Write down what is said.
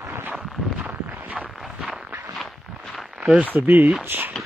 There's the beach.